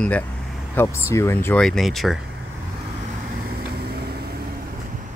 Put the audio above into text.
That helps you enjoy nature.